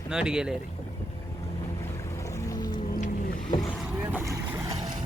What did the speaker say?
ನೋಡಿ ಗೆಳೆಯರಿ.